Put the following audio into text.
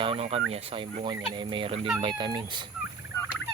Dahon ng kamyas, sa yung bunga niyan ay mayroon din vitamins.